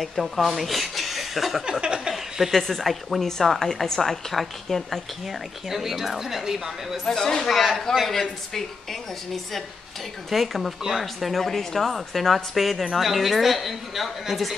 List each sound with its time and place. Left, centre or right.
0.0 s speech: centre
1.7 s a sound: right
2.1 s chuckle: centre
2.6 s speech: centre
3.3 s a woman's voice: centre
5.7 s speech: centre
7.1 s a woman's voice: centre
10.3 s speech: centre
10.8 s speech: centre
11.1 s speech: centre